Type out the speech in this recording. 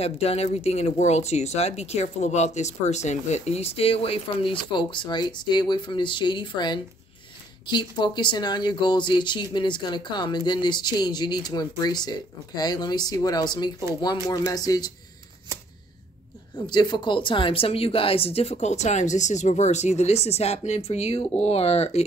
Have done everything in the world to you. So I'd be careful about this person. But you stay away from these folks, right? Stay away from this shady friend. Keep focusing on your goals. The achievement is going to come. And then this change, you need to embrace it. Okay? Let me see what else. Let me pull one more message. Difficult times. Some of you guys, difficult times. This is reverse. Either this is happening for you or